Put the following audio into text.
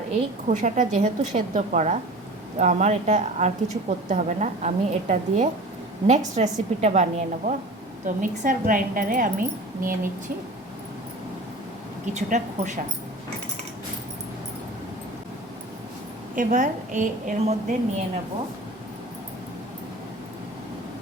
এই খোসাটা যেহেতু সেদ্ধ করা, তো আমার এটা আর কিছু করতে হবে না। আমি এটা দিয়ে নেক্সট রেসিপিটা বানিয়ে নেব। তো মিক্সার গ্রাইন্ডারে আমি নিয়ে নিচ্ছি কিছুটা খোসা। এবার এর মধ্যে নিয়ে নেব।